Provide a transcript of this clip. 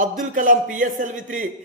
Abdul Kalam PSLV 3.